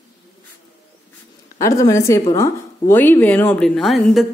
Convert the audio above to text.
அடுத்து நம்ம என்ன செய்ய போகிறோம்? ஒய் வேணும் அப்படின்னா இந்த